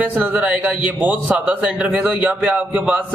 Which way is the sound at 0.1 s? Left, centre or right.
Right.